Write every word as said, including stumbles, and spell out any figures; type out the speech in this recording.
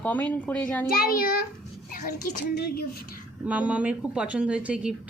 Comment করে জানিও। জানিও। এখন কি সুন্দর গিফট। মাম্মামের খুব পছন্দ হয়েছে গিফট।